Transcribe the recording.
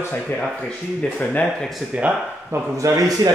Ça a été rafraîchi, les fenêtres, etc. Donc vous avez ici la